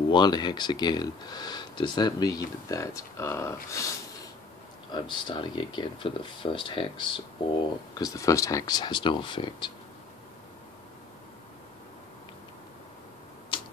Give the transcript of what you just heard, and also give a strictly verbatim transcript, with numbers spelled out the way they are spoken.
One hex again. Does that mean that uh, I'm starting again for the first hex, or because the first hex has no effect?